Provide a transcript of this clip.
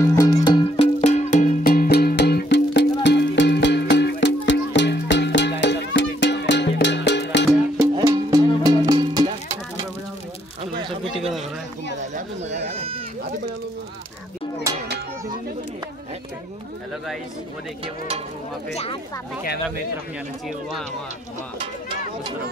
चलो सबकी टीका लग रहा है। हेलो गाइस, वो देखिए वो वहाँ पे कैमरा मेरी तरफ नहीं आना चाहिए, वहाँ वहाँ वहाँ उस तरफ।